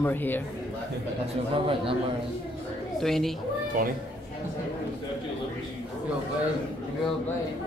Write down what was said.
Number here. What's your favorite number? 20. 20? You play. You play.